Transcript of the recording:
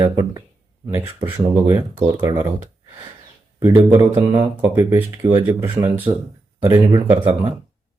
आपण नेक्स्ट प्रश्न बघूया, कव्हर करणार आहोत. PDF बनवताना कॉपी पेस्ट किंवा जे प्रश्नांचं अरेंजमेंट करताना.